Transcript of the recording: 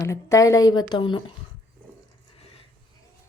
ಮಲಗ್ತಾ ಇಲ್ಲ ಇವತ್ತು ಅವನು.